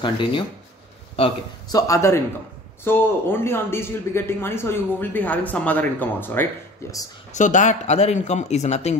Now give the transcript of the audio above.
Continue. Okay, so other income. So only on these you will be getting money, so you will be having some other income also, right? Yes. So that other income is nothing.